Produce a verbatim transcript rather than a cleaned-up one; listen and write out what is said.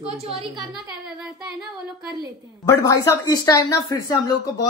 को चोरी करना कर रहता है ना, वो लोग कर लेते हैं। बट भाई साहब इस टाइम ना फिर से हम लोग को बहुत।